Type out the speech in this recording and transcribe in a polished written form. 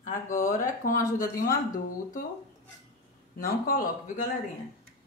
Agora, com a ajuda de um adulto, não coloque, viu, galerinha?